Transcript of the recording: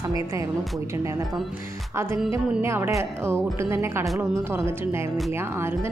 സമയത്തായിരുന്നു പോയിട്ടുണ്ടായിരുന്നത്. അപ്പം അതിന്റെ മുന്നേ അവിടെ ഒട്ടും തന്നെ കടകളൊന്നും തുറന്നിട്ടുണ്ടായിരുന്നില്ല, ആരും തന്നെ.